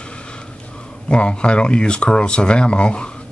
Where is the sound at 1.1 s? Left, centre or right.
Left.